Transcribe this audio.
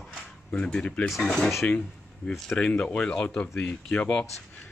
We're going to be replacing the bushing. We've drained the oil out of the gearbox.